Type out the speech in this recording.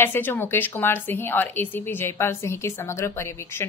SHO Mukesh Kumar Singh और ACP Jaipal Singh के समग्र पर्यवेक्षण।